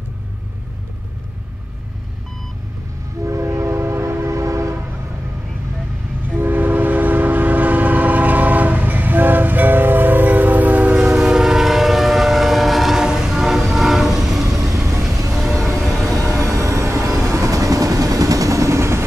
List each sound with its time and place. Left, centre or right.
3.3 s train: right
6.3 s train: right
11.1 s train: centre
14.5 s train: right
15.3 s a sound: centre
16.4 s music: right
17.2 s vehicle: right